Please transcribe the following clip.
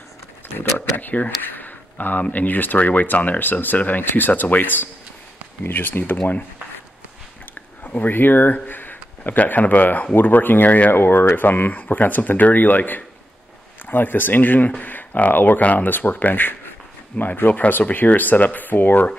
It's a little dark back here. And you just throw your weights on there. So instead of having two sets of weights, you just need the one. Over here, I've got kind of a woodworking area, or if I'm working on something dirty like this engine, I'll work on it on this workbench. My drill press over here is set up for